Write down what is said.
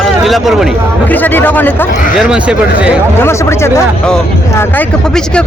जिल्हा परभणी. विक्रीसाठी डॉग आणलेत का? जर्मन शेफर्डचे. जर्मन शेफर्डचे आहेत का? हो. काय पपीची?